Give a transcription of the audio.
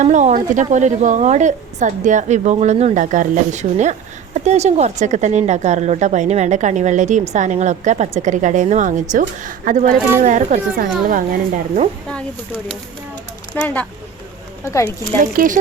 നമ്മൾ ഓണത്തിനെ പോലെ ഒരുപാട് സദ്യ വിഭവങ്ങളൊന്നും ഉണ്ടാക്കാറില്ല വിഷുവിന്. അത്യാവശ്യം കുറച്ചൊക്കെ തന്നെ ഉണ്ടാക്കാറുള്ളൂ കേട്ടോ. അപ്പോൾ അതിന് വേണ്ട കണിവെള്ളരിയും സാധനങ്ങളൊക്കെ പച്ചക്കറി കടയിൽ നിന്ന് വാങ്ങിച്ചു. അതുപോലെ പിന്നെ വേറെ കുറച്ച് സാധനങ്ങൾ വാങ്ങാനുണ്ടായിരുന്നു. റാഗി പുട്ടുപൊടിയോ? വേണ്ട, അത് കഴിക്കില്ല. വെക്കേഷൻ.